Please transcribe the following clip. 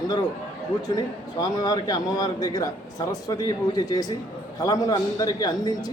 అందరూ కూర్చుని స్వామివారికి అమ్మవారి దగ్గర సరస్వతీ పూజ చేసి ఫలములు అందరికీ అందించి.